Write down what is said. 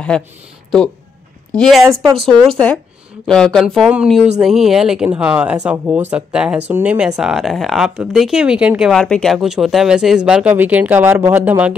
है। तो ये as per source है, कंफर्म न्यूज़ नहीं है, लेकिन हाँ ऐसा हो सकता है, सुनने में ऐसा आ रहा है। आप देखिए वीकेंड के वार पे क्या कुछ होता है। वैसे इस बार का वीकेंड का वार बहुत धमाके।